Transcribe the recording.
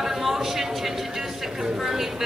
A motion to introduce the confirming bill.